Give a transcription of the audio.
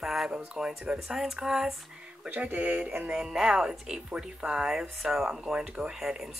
I was going to go to science class, which I did, and then now it's 8:45, so I'm going to go ahead and